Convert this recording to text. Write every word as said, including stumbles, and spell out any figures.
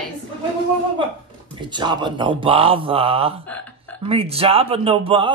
Wait, wait, wait, wait, wait. Me jabba no bother. Me jabba no bother.